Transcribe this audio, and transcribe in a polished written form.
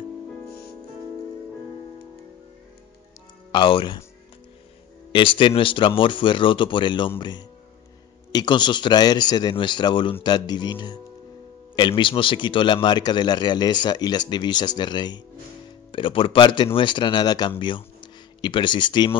Ahora, este nuestro amor fue roto por el hombre, y con sustraerse de nuestra voluntad divina, él mismo se quitó la marca de la realeza y las divisas de rey, pero por parte nuestra nada cambió, y persistimos.